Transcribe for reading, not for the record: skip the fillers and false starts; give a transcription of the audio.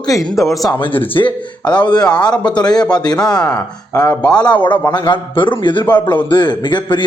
இந்த வருஷம் அமைஞ்சிருச்சு. அதாவது ஆரம்பத்திலேயே பார்த்தீங்கன்னா பாலாவோட வணங்கான் பெரும் எதிர்பார்ப்பில் வந்து மிகப்பெரிய.